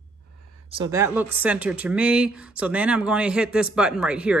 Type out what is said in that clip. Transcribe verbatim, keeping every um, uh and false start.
So that looks centered to me. So then I'm going to hit this button right here.